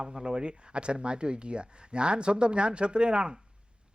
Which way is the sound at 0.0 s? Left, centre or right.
Right.